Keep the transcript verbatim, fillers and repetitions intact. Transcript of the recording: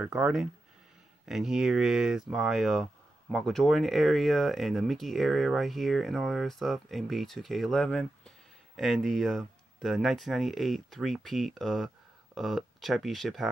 Garden. And here is my uh, Michael Jordan area and the Mickey area right here and all that stuff. N B A two K eleven and the uh, the nineteen ninety-eight three-peat uh, uh, championship.